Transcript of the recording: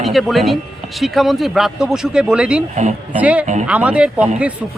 বলে দিন, শিক্ষামন্ত্রী ব্রাত্য বসুকে বলে দিন যে আমাদের পক্ষে।